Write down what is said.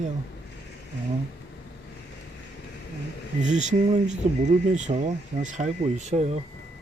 무슨 식물인지도 모르면서 그냥 살고 있어요.